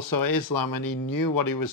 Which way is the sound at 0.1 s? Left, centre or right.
Left.